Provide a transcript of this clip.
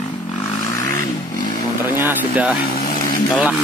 Motornya sudah lelah.